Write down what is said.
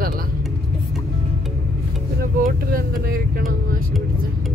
പിന്നെ ബോട്ടിൽ എന്തിനാ ഇരിക്കണം വാശി പിടിച്ച?